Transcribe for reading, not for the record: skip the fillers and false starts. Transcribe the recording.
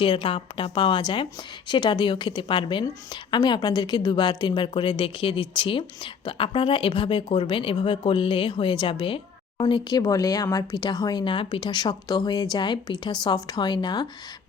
যে রাবটা পাওয়া যায় সেটা দিয়েও খেতে পারবেন। আমি আপনাদেরকে দুবার তিনবার করে দেখিয়ে দিচ্ছি। তো আপনারা এভাবে করবেন, এভাবে করলে হয়ে যাবে। অনেকে বলে আমার পিঠা হয় না, পিঠা শক্ত হয়ে যায়, পিঠা সফট হয় না।